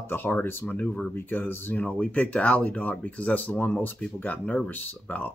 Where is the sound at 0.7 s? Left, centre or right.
Left.